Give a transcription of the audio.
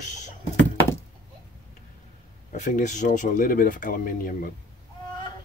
I think this is also a little bit of aluminium, but.